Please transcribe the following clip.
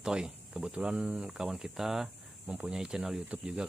Toy. Kebetulan kawan kita mempunyai channel YouTube juga.